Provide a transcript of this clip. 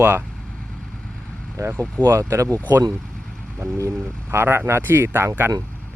แต่ละครอบครัวแต่ละบุคคล มันมีภาระหน้าที่ต่างกัน